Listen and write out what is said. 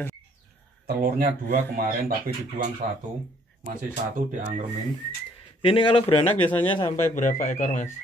Telurnya 2 kemarin tapi dibuang 1, masih 1 diangremin. Ini kalau beranak biasanya sampai berapa ekor, Mas?